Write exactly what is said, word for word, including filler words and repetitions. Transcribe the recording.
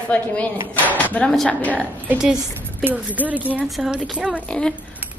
Fucking minutes. But I'm gonna chop it up. It just feels good again to hold the camera and